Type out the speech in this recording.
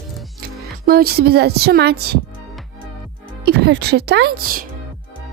Możecie sobie zatrzymać i przeczytać.